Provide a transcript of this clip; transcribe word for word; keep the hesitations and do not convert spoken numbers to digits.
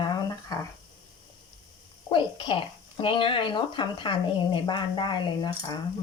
แล้วนะคะ กล้วยแขกง่ายๆเนาะทำทานเองในบ้านได้เลยนะคะ